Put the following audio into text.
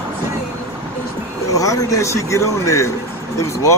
Yo, how did that shit get on there? It was walking.